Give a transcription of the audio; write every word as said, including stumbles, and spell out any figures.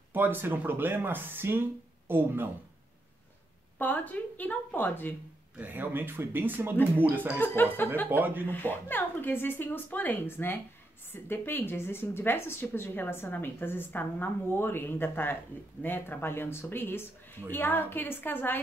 Pode ser um problema, sim ou não? Pode e não pode. É, realmente foi bem em cima do muro essa resposta, né? Pode e não pode. Não, porque existem os poréns, né? Depende, existem diversos tipos de relacionamento. Às vezes está num namoro e ainda está, né, trabalhando sobre isso. E há Noivado. aqueles casais